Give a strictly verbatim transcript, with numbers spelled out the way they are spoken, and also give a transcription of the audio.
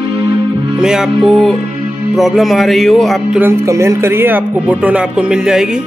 में आपको प्रॉब्लम आ रही हो, आप तुरंत कमेंट करिए, आपको बटन आपको मिल जाएगी।